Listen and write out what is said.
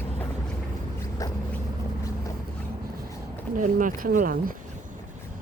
เดินมาข้างหลัง